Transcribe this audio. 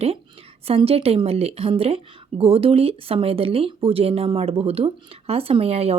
ಸಂಜೆ ಟೈಮಲ್ಲಿ, ಅಂದರೆ ಗೋಧೂಳಿ ಸಮಯದಲ್ಲಿ ಪೂಜೆಯನ್ನು ಮಾಡಬಹುದು. ಆ ಸಮಯ ಯಾವ.